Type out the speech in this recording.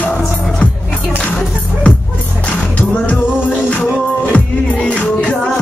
戸惑いの色が。